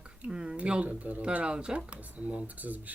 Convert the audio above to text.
Yol Tekrar daralacak. daralacak. Aslında mantıksız bir şey.